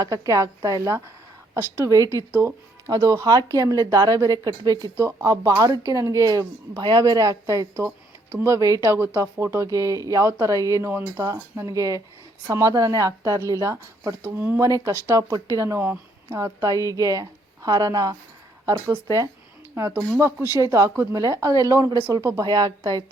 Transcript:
ಹಾಕೋಕ್ಕೆ ಆಗ್ತಾಯಿಲ್ಲ, ಅಷ್ಟು ವೆಯ್ಟ್ ಇತ್ತು ಅದು. ಹಾಕಿ ಆಮೇಲೆ ದಾರ ಬೇರೆ ಕಟ್ಟಬೇಕಿತ್ತು. ಆ ಭಾರಕ್ಕೆ ನನಗೆ ಭಯ ಬೇರೆ ಆಗ್ತಾಯಿತ್ತು. ತುಂಬ ವೆಯ್ಟ್ ಆಗುತ್ತಾ ಫೋಟೋಗೆ, ಯಾವ ಥರ ಏನು ಅಂತ ನನಗೆ ಸಮಾಧಾನನೇ ಆಗ್ತಾ ಇರಲಿಲ್ಲ. ಬಟ್ ತುಂಬಾ ಕಷ್ಟಪಟ್ಟು ನಾನು ತಾಯಿಗೆ ಹಾರನ ಅರ್ಪಿಸಿದೆ. ತುಂಬ ಖುಷಿ ಆಯಿತು ಹಾಕಿದ್ಮೇಲೆ. ಆದರೆ ಎಲ್ಲೋ ಒಂದು ಕಡೆ ಸ್ವಲ್ಪ ಭಯ ಆಗ್ತಾಯಿತ್ತು.